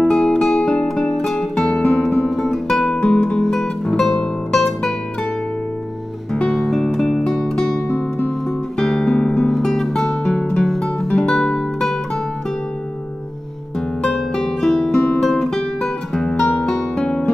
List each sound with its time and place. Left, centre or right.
0.0 s music: centre
2.2 s guitar: centre
4.1 s music: centre
6.5 s music: centre
9.1 s guitar: left
9.5 s guitar: centre
10.6 s music: centre
14.0 s music: centre
15.4 s guitar: centre